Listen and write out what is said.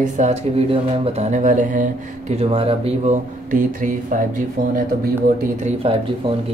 इस आज के वीडियो में हम बताने वाले हैं कि जो हमारा Vivo T3 5G phone है, तो Vivo T3 5G phone की।